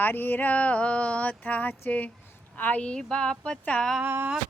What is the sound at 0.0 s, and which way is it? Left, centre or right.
Speech, left.